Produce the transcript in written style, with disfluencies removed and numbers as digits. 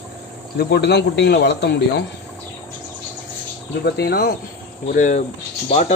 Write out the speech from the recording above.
இது போட்டு தான் குட்டிங்களை வளர்த்த முடியும். இது பார்த்தீங்கன்னா ஒரு பாட்டில்.